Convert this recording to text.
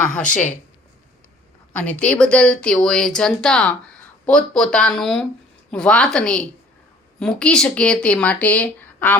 હશે અને તે બદલ તેઓએ જનતા પોતપોતાનું વાતને મૂકી શકે તે માટે આ.